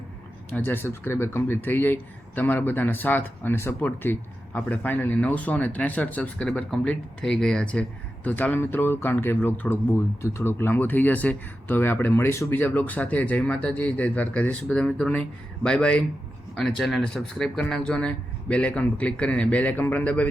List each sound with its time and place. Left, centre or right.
0.5 s speech: left
12.5 s speech: left